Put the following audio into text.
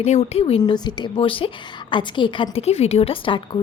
ট্রেনে উঠে উইন্ডো সিটে বসে আজকে এখান থেকে ভিডিওটা স্টার্ট করছি।